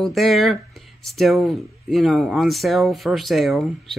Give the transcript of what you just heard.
There, still, you know, on sale, for sale.